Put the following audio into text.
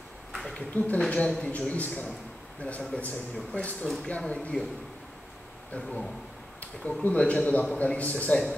E che tutte le genti gioiscano nella salvezza di Dio. Questo è il piano di Dio per l'uomo. E concludo leggendo da Apocalisse 7.